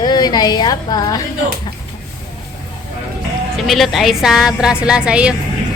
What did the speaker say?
Uy, nahiya pa. Si Milot ay sa braso la sa iyo.